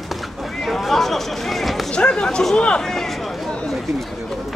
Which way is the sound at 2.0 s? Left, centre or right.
Centre.